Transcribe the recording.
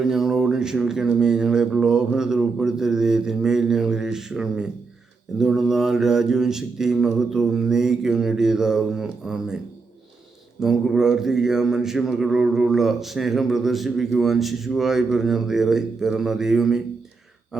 ഞങ്ങളോടും ക്ഷമിക്കണമേ. ഞങ്ങളെ പ്രലോഭനത്തിൽ ഉൾപ്പെടുത്തരുതേ, തിന്മയിൽ ഞങ്ങളെ രക്ഷിക്കണമേ. എന്തുകൊണ്ടെന്നാൽ രാജ്യവും ശക്തിയും മഹത്വവും എന്നേക്കും അങ്ങയുടേതാകുന്നു. ആമേൻ. നമുക്ക് പ്രാർത്ഥിക്കാം. മനുഷ്യമക്കളോടുള്ള സ്നേഹം പ്രദർശിപ്പിക്കുവാൻ ശിശുവായി പിറന്ന ദൈവമേ,